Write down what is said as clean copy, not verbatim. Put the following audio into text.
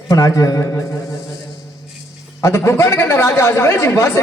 પણ આજે આ તો પોકરણગઢના રાજા અજમલજી પાસે.